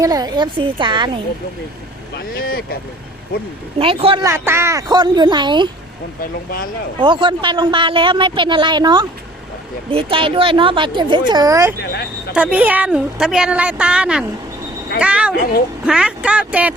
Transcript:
นี่แหละ FC จ๋านี่ เอ๊ะกับคน ไหนคนล่ะตาคนอยู่ไหน คนไปโรงพยาบาลแล้ว โอ้คนไปโรงพยาบาลแล้วไม่เป็นอะไรเนาะดีใจด้วยเนาะบาดเจ็บเฉยๆทะเบียนอะไรตานั่น9ฮะ97